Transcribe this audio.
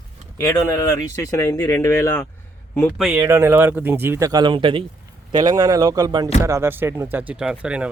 ఏడో నెలల రిజిస్ట్రేషన్ అయింది. 2037వ నెల వరకు దీని జీవితకాలం ఉంటుంది. తెలంగాణ లోకల్ బండి sir, other state నుంచి వచ్చి ట్రాన్స్ఫర్ అయిన.